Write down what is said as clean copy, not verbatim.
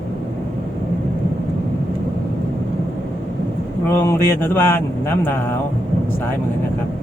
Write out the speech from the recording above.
โรงเรียนอนุบาลน้ำหนาวซ้ายมือนะครับ